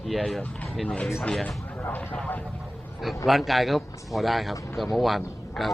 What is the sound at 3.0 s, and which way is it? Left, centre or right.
A man's voice, centre.